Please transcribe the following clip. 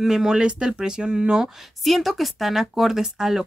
Me molesta el precio, no. Siento que están acordes a lo